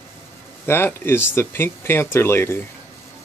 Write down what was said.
That is the Pink Panther Lady.